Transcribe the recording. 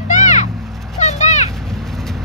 Back! Come back!